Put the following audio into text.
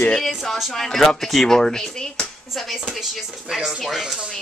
I dropped the keyboard. Crazy. And so basically, I just came in and told me.